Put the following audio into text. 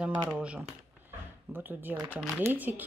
Заморожу. Буду делать омлетики.